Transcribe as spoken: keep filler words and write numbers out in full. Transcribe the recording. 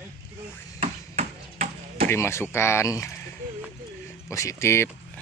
Beri masukan positif.